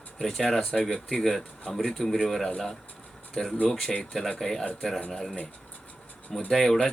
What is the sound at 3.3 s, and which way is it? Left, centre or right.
Speech, centre.